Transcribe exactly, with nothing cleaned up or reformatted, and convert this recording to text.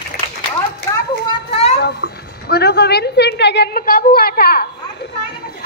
और कब हुआ था? गुरु गोविंद सिंह का जन्म कब हुआ था? हाथ उठाएंगे बच्चे।